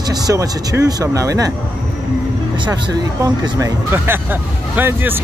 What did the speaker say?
Just so much to choose from now, isn't it? It's absolutely bonkers, mate. Plenty of